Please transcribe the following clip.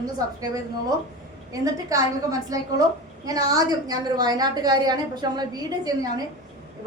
ഒന്ന് സബ്സ്ക്രൈബ് ചെയ്തോളൂ, എന്നിട്ട് കാര്യങ്ങളൊക്കെ മനസ്സിലാക്കിക്കോളൂ. ഞാനൊരു വയനാട്ടുകാരിയാണ്. പക്ഷെ നമ്മളെ വീഡിയോ ചെയ്യുന്ന ഞാൻ.